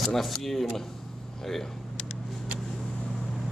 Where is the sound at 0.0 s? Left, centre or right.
Centre.